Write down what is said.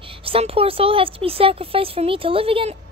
If some poor soul has to be sacrificed for me to live again,